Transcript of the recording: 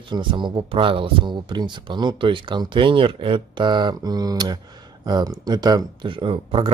Самого правила, самого принципа. Ну, то есть контейнер это программа.